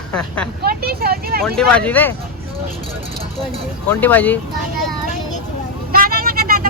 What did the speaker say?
कोणती शेवटी? कोणती भाजी रे? कोणती भाजी? दादाला का दादा.